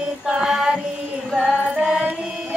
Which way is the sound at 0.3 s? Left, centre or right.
Centre.